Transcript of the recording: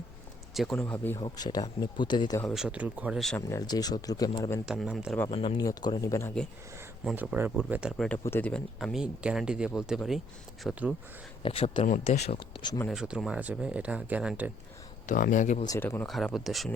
যে কোনোভাবেই হোক সেটা আপনি পুঁতে দিতে হবে শত্রুর ঘরের সামনে। আর যেই শত্রুকে মারবেন তার নাম, তার বাবার নাম নিয়ত করে নেবেন আগে মন্ত্র পড়ার পূর্বে, তারপর এটা পুঁতে দিবেন। আমি গ্যারান্টি দিয়ে বলতে পারি শত্রু এক সপ্তাহের মধ্যে মানে শত্রু মারা যাবে, এটা গ্যারান্টেড। তো আমি আগে বলছি এটা কোনো খারাপ উদ্দেশ্য।